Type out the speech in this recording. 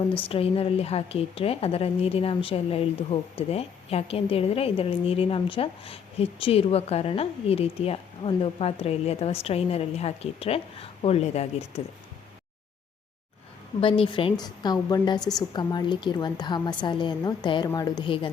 ಒಂದು ಸ್ಟ್ರೈನರಲ್ಲಿ ಹಾಕಿ ಇಟ್ಟರೆ ಅದರ ನೀರಿನ ಅಂಶ ಎಲ್ಲ ಇಳಿದು ಹೋಗ್ತದೆ. ಯಾಕೆ ಅಂತ ಹೇಳಿದರೆ ಇದರಲ್ಲಿ ನೀರಿನ ಅಂಶ ಹೆಚ್ಚು ಇರುವ ಕಾರಣ ಈ ರೀತಿಯ ಒಂದು ಪಾತ್ರೆಯಲ್ಲಿ ಅಥವಾ ಸ್ಟ್ರೈನರಲ್ಲಿ ಹಾಕಿ ಇಟ್ಟರೆ ಒಳ್ಳೆಯದಾಗಿರ್ತದೆ. ಬನ್ನಿ ಫ್ರೆಂಡ್ಸ್, ನಾವು ಬೊಂಡಾಸು ಸುಕ್ಕ ಮಾಡಲಿಕ್ಕಿರುವಂತಹ ಮಸಾಲೆಯನ್ನು ತಯಾರು ಮಾಡುವುದು ಹೇಗಂತ.